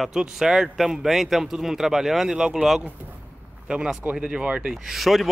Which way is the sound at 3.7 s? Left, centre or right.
Right.